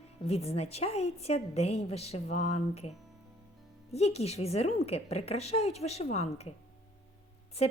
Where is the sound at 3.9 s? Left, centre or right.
Left.